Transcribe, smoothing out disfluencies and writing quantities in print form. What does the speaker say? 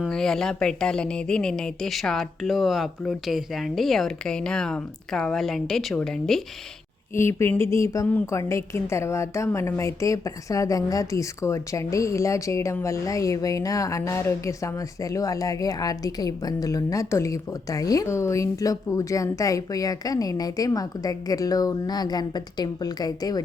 ఎలా పెట్టాలనేది నేనైతే షార్ట్లో అప్లోడ్ చేశాను అండి. ఎవరికైనా కావాలంటే చూడండి. ఈ పిండి దీపం కొండెక్కిన తర్వాత మనమైతే ప్రసాదంగా తీసుకోవచ్చండి. ఇలా చేయడం వల్ల ఏవైనా అనారోగ్య సమస్యలు అలాగే ఆర్థిక ఇబ్బందులున్నా తొలగిపోతాయి. సో ఇంట్లో పూజ అంతా అయిపోయాక నేనైతే మాకు దగ్గరలో ఉన్న గణపతి టెంపుల్కి అయితే.